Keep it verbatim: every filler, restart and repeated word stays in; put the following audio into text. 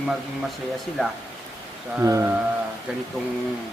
Maging masaya sila sa ganitong.